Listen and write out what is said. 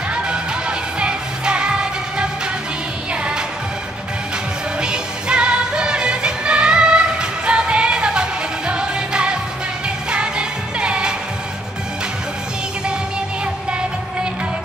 이 세상은 너뿐이야. 소리쳐 부르지 마. 저 대답 없는 노을만 붉게 타는데 혹시 그대 미안해 한다면 내.